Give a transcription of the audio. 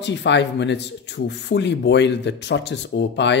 45 minutes to fully boil the Trotus or Paya.